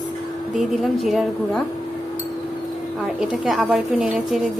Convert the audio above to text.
দিয়ে দিলাম জিরার গুঁড়া। আর এটাকে আবার একটু নেড়ে চেড়ে।